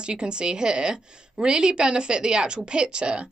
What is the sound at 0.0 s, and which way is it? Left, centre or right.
Speech, right.